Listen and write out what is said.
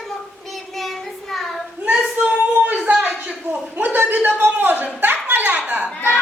Бідний, я не знаю. Не сумуй, зайчику, ми тобі допоможемо, так, малята?